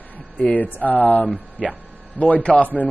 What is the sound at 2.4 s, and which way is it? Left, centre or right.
Speech, left.